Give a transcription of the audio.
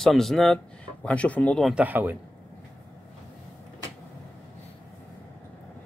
زناد، وحنشوف الموضوع متاعها وين.